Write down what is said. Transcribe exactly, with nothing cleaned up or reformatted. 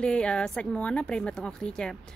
លាយសាច់មាន់ណាប្រិយមិត្តទាំងអស់គ្នាចា។